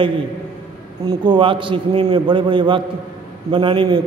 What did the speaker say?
उनको वाक्य सीखने में, बड़े बड़े वाक्य बनाने में।